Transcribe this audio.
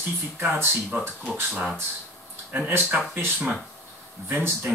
Mystificatie wat de klok slaat. En escapisme, wensdenken.